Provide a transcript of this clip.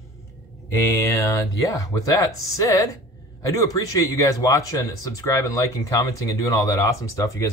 And yeah, with that said, I do appreciate you guys watching, subscribing, liking, commenting, and doing all that awesome stuff. You guys